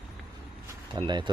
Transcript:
ท่านใดท